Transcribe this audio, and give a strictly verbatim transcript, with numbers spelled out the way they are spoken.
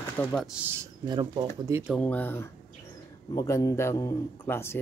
Katobats, meron po ako ditong uh, magandang klase.